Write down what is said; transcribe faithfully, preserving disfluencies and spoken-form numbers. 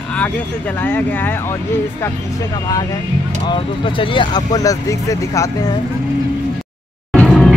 आगे से जलाया गया है और ये इसका पीछे का भाग है। और दोस्तों चलिए आपको नज़दीक से दिखाते हैं।